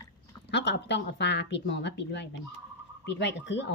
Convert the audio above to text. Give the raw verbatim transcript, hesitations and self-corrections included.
เฮาก็ต้องเอาฝาปิดหม้อมาปิดไว้บัดนี้ ปิดไว้ก็คือเอา